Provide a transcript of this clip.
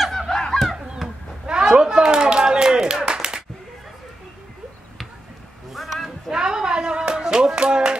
Super, Wally! Bravo, Valero! Super!